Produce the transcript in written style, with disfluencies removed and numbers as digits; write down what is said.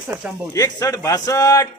61, 62.